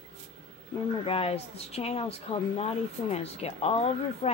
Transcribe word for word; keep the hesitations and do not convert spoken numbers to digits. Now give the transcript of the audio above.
Remember guys, this channel is called Naughty Funes. Get all of your friends.